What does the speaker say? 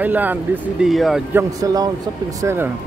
Thailand, this is the Jungceylon Shopping Center.